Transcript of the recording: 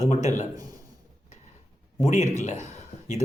அது மட்டும் இல்லை, முடி இருக்குல்ல, இது.